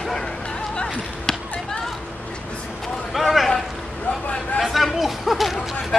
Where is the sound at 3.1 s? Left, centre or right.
Centre.